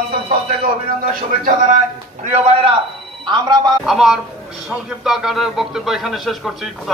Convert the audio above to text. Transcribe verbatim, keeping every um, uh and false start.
অন্তঃস্থল থেকে অভিনন্দন শুভেচ্ছা জানাই। প্রিয় ভাইরা, আমরা আমার সংক্ষিপ্ত আকারের বক্তব্য এখানে শেষ করছি।